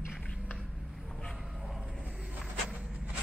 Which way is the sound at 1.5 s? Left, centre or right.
Centre.